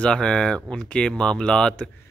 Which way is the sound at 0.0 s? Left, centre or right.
Centre.